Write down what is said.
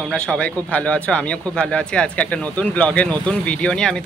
তোমরা সবাই খুব ভালো আছো, আমিও খুব ভালো আছি। আজকে একটা নতুন ব্লগে নতুন ভিডিও নিয়ে আমি।